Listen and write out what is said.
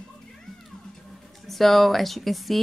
So as you can see,